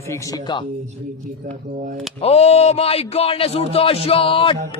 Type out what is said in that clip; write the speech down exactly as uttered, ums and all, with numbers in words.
Shafiq Shika. Oh my God, उड़ता shot.